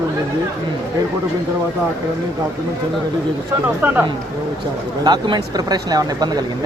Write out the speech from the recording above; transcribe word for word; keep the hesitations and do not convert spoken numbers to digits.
ఉండింది. ఎయిర్పోర్ట్ పోయిన తర్వాత అక్కడ అన్ని డాక్యుమెంట్స్ అన్ని రెడీ చేయించుకొని మేము వచ్చాము. డాక్యుమెంట్స్ ప్రిపరేషన్ ఏమైనా ఇబ్బంది కలిగిందా?